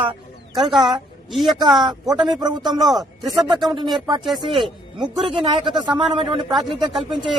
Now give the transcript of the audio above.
కనుక ఈ యొక్క కూటమి ప్రభుత్వంలో త్రిసభ్య కమిటీని ఏర్పాటు చేసి ముగ్గురికి నాయకత్వ సమానమైనటువంటి ప్రాతినిధ్యం కల్పించి.